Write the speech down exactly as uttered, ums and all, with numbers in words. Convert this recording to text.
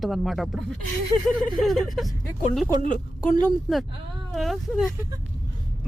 అనమాట అప్పుడు. ఏ కొండలు కొండలు కొండలు అమ్ముతున్నారు.